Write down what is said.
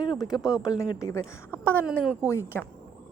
രൂപയ്ക്ക് പേർപ്പിളിന് കിട്ടിയത്. അപ്പം തന്നെ നിങ്ങൾക്ക് ഊഹിക്കാം.